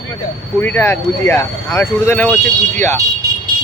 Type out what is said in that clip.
20 টাকা গুজিয়া। আমরা শুরুতে নেবো হচ্ছে গুজিয়া।